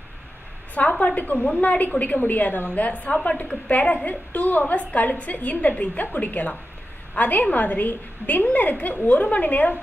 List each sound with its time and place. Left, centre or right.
0.7 s a woman's voice: left